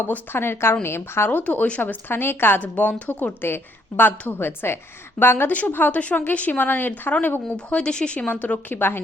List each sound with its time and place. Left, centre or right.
0.3 s a woman's voice: left
1.3 s speech: left
1.8 s a woman's voice: left
5.5 s a woman's voice: left
7.5 s speech: centre
8.3 s a woman's voice: left